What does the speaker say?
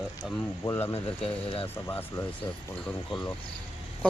আমি বললাম এদেরকে, এরা সব আসলো, এসে ফোন টোন করলো।